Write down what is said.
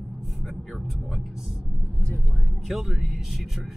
Here twice. Did what? Killed her. She.